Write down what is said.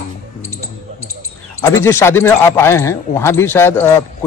अभी जिस शादी में आप आए हैं वहाँ भी शायद।